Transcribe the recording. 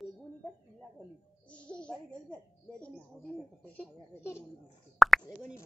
ବେଗୁନିଟା ପିଲା କଲି। ବେଗୁନି ପୁରୀ, ବେଗୁନି।